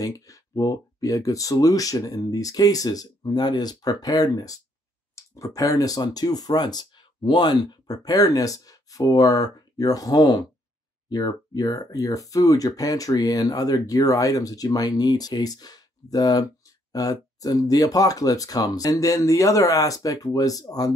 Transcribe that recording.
Think will be a good solution in these cases, and that is preparedness. Preparedness on two fronts. One, preparedness for your home, your food, your pantry, and other gear items that you might need in case the apocalypse comes. And then the other aspect was on